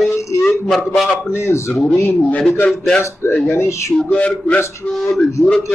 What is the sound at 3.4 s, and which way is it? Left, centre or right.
Speech, left.